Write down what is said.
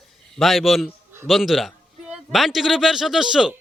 ভাই বোন বন্ধুরা, বান্টি গ্রুপের সদস্য।